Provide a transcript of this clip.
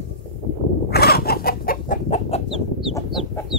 (no speech)